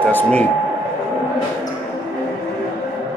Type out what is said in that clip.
That's me.